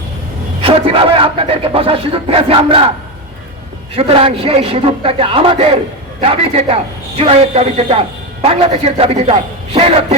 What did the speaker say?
সচিবালয়ে আপনাদেরকে বসার সুযোগ দিয়েছি আমরা। সুতরাং সেই সুযোগটাকে আমাদের দাবি যেটা, জুলাইয়ের দাবি যেটা, বাংলাদেশের দাবি যেটা, সেই লক্ষ্যে।